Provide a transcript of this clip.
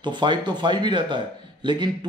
तो 5 तो 5 ही रहता है, लेकिन 2।